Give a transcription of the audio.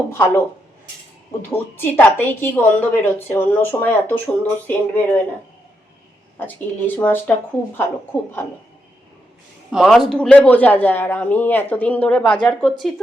ভালো। ধুচ্ছি তাতেই কি গন্ধ বেরোচ্ছে, অন্য সময় এত সুন্দর সেন্ট বেরোয় না। আজকে ইলিশ মাছটা খুব ভালো, খুব ভালো। মাছ ধুলে বোঝা যায়। আর আমি এতদিন ধরে বাজার করছি।